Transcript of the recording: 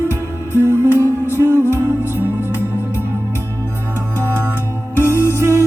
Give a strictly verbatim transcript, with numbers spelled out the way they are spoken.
꿈을 주워줘. 이제.